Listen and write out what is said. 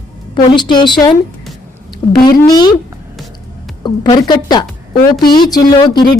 Police station Bhirni Bharkatta OP, જિલ્લો ગિરિડીહ.